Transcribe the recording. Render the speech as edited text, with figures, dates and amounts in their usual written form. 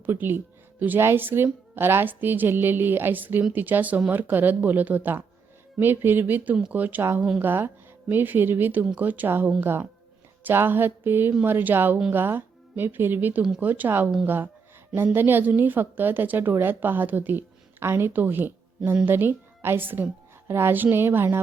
फुटली. तुझे आईस्क्रीम? राज ती झेललेली आईस्क्रीम तिच्यासमोर करत बोलत होता. मैं फिर भी तुमको चाहूंगा, मैं फिर भी तुमको चाहूंगा, चाहत पे मर जाऊंगा, मैं फिर भी तुमको चाहूंगा. नंदनी अजूनही फक्त त्याच्या डोळ्यात पाहत होती आणि तोही. Nandini, ice cream. राजने.